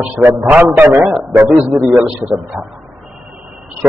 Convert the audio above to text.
Shraddha అంటామే, that is the real Shraddha. So.